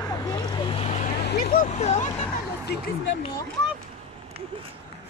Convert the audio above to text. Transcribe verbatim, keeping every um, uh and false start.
Le cyclisme est mort.